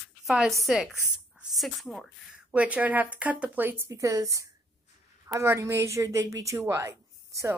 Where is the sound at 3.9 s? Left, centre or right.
Right.